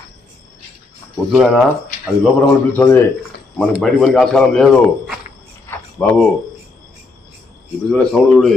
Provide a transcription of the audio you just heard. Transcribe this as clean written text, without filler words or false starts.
వద్దు నాయనా, అది లోపల మనం పిలుస్తుంది, మనకు బయటికి మనకి ఆస్కారం లేదు బాబు. ఇప్పుడు చూడ సౌండ్ చూడు.